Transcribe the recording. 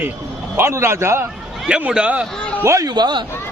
Panduraja, యముడా, వాయువా?